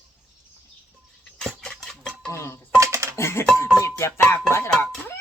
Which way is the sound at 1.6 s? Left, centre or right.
Centre.